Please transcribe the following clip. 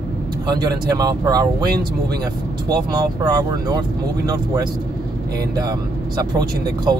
110 miles per hour winds, moving at 12 miles per hour north, moving northwest, and it's approaching the coast.